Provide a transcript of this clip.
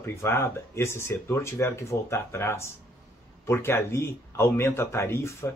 Privada, esse setor tiveram que voltar atrás, porque ali aumenta a tarifa.